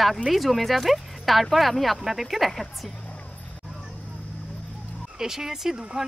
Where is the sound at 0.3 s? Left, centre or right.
Centre.